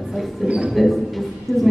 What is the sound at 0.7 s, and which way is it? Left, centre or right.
Speech, centre.